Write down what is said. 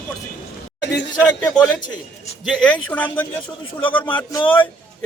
DC সাহেবকে বলেছি যে এই সুনামগঞ্জে শুধু ষোলঘর মাঠ নয়,